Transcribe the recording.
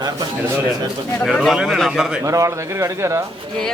మరి వాళ్ళ దగ్గరికి అడిగారా?